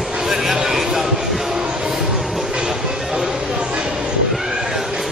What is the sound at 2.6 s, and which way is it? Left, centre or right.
Music, centre.